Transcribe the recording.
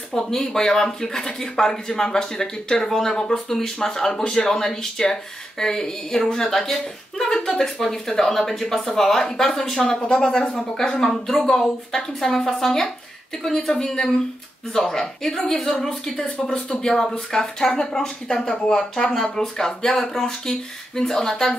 Spodni, bo ja mam kilka takich par, gdzie mam właśnie takie czerwone po prostu miszmasz albo zielone liście i różne takie. Nawet do tych spodni wtedy ona będzie pasowała i bardzo mi się ona podoba. Zaraz Wam pokażę. Mam drugą w takim samym fasonie, tylko nieco w innym wzorze. I drugi wzór bluzki to jest po prostu biała bluzka w czarne prążki. Tamta była czarna bluzka w białe prążki, więc ona tak